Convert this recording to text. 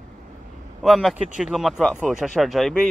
U hemmhekk iċ-ċiklu ma twaqfux għax jerġa' jbid.